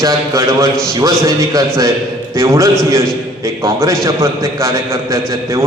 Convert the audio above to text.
कडवट शिवसैनिकाचं आहे, तेवढंच यश हे काँग्रेसच्या प्रत्येक कार्यकर्त्याचं आहे. तेवढं.